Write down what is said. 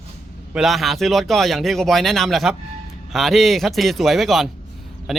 เวลาหาซื้อรถก็อย่างที่โกบอยแนะนำแหละครับ หาที่คัสซีสวยไว้ก่อน อัน